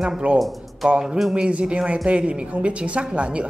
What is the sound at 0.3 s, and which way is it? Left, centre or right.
Speech, right.